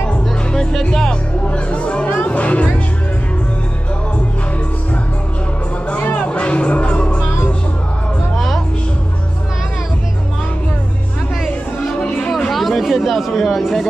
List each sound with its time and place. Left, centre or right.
1.5 s music: left
5.9 s music: left
12.4 s chatter: centre